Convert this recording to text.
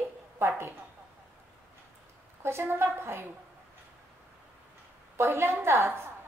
Patil. Question number 5. पहिल्यांदाच.